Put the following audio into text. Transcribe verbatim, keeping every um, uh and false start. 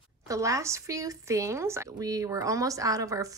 The last few things, we were almost out of our